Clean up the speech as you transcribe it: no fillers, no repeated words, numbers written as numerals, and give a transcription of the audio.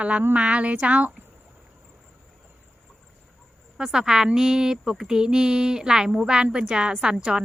ก่ำลังมาเลยเจ้า เพราะสะพานนี่ปกตินี่หลายหมู่บ้านเปิ้นจะสัญจร